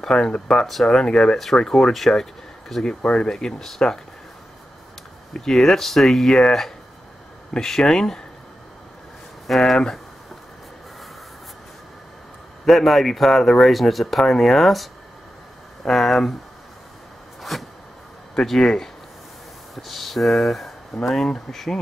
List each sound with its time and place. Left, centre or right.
0.0 s speech: centre
1.9 s speech: centre
3.0 s speech: left
5.3 s speech: centre
9.6 s speech: centre
12.6 s speech: centre
15.9 s speech: centre
17.4 s a sound: centre
18.3 s speech: centre